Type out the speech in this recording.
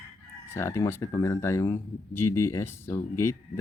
Sa ating MOSFET po, meron tayong GDS, so gate.